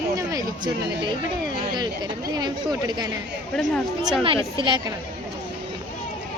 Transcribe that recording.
എന്നെ വലിച്ചു കൊണ്ടുവന്നിട്ട് ഇവിടെ ആൾക്കാർ ഇങ്ങനെ ഫോട്ടോ എടുക്കാനാ. ഇവിടെ നിറച്ച് മനസ്സിലാക്കണം.